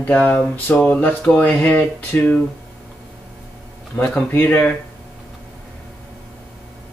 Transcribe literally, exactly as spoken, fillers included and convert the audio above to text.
Um, so let's go ahead to my computer.